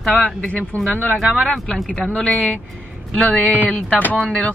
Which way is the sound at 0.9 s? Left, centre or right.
Left.